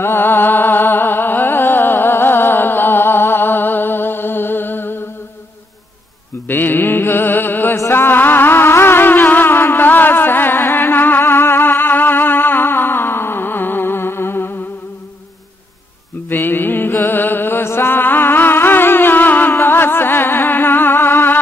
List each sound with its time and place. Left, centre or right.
0.0 s music: left
6.4 s mantra: left
7.7 s music: left
16.3 s mantra: left
19.5 s music: left